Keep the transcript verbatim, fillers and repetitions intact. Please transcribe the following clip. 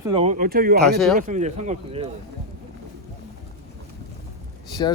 어- 어차피 요 안에 다시요? 들어갔으면 이제 상관없어요. 예. 씨알.